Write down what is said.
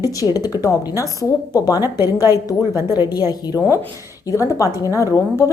இடித்து எடுத்துக்கிட்டோம் அப்படின்னா சூப்பரான பெருங்காயத்தூள் வந்து ரெடி ஆகிரும். இது வந்து பார்த்திங்கன்னா ரொம்பவே